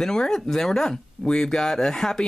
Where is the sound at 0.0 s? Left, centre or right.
Centre.